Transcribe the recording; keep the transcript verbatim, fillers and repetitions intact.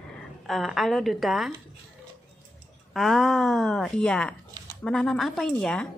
Uh, halo Duta. Ah, iya. Menanam apa ini ya?